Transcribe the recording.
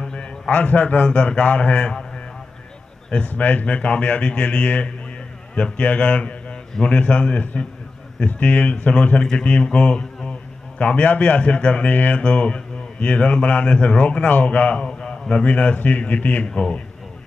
68 run दरकार हैं इस मैच में कामयाबी के लिए, जबकि अगर unison steel solution की टीम को कामयाबी हासिल करनी है तो ये रन बनाने से रोकना होगा नबीना स्टील की टीम को।